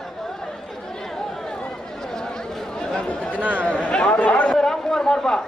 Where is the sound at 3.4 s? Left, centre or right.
Right.